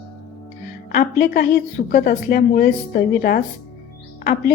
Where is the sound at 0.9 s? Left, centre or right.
Left.